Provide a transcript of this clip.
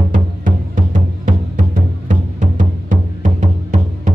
(no speech)